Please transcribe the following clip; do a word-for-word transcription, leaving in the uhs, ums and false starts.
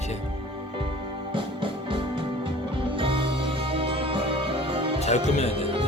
이렇게 잘 꾸며야 되는데.